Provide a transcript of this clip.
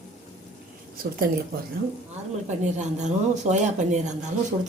சுடு தண்ணியில் போடுறோம். நார்மல் பன்னீராக இருந்தாலும் சோயா பன்னீராக இருந்தாலும் சுடு.